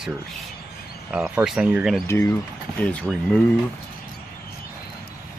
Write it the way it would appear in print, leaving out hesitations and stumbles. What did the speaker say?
First thing you're going to do is remove